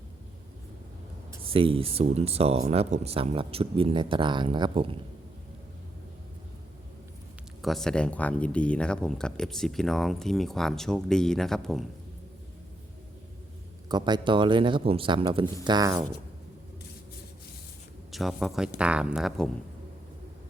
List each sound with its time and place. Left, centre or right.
1.5 s speech: right
7.6 s speech: centre
13.8 s speech: centre
18.1 s speech: centre